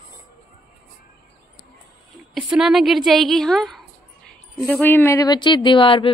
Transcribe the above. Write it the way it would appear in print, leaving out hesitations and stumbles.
सुनाना गिर जाएगी। हाँ देखो ये मेरे बच्चे दीवार पे।